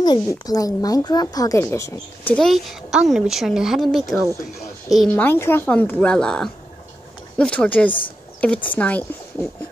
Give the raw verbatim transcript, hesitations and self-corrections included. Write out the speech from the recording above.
I'm going to be playing Minecraft Pocket Edition. Today, I'm going to be showing you how to make a, a Minecraft umbrella with torches if it's night.